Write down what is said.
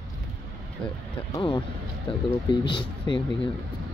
But, oh, that little baby standing up.